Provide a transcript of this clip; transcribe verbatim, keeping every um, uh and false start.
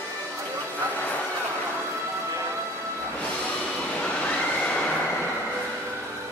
(no speech)